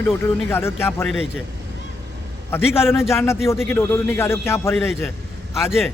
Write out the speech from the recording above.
Door to ડોરની ગાડીઓ ક્યાં ફરી રહી છે. અધિકારીઓને જાણ નથી હોતી કે ડોર ટુ ડોરની ગાડીઓ ક્યાં ફરી રહી છે. આજે.